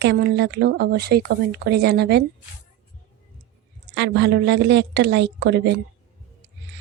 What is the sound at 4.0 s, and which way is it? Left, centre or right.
A woman's voice, right.